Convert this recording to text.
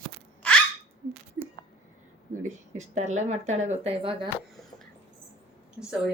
ನೋಡಿ, ಎಷ್ಟು ತರಲೆ ಮಾಡ್ತಾಳೆ ಗೊತ್ತಾ ಇವಾಗ. ಸೊ.